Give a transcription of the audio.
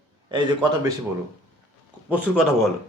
এই যে কথা বেশি বলো, প্রচুর কথা বলো।